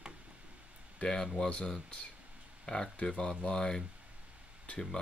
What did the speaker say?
Dan wasn't active online too much.